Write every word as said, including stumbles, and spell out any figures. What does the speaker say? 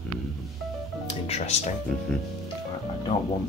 Mm. Interesting. Mm-hmm. I, I don't want